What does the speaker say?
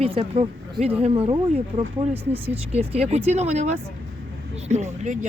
Це від геморою, прополісні свічки. Яку ціну вони у вас? 100.